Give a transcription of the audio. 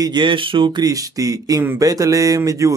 Iesu Christi in Bethlehem.